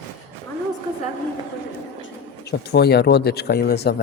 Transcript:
Ангел сказав їй, відповідаючи: Що твоя родичка Єлизавета.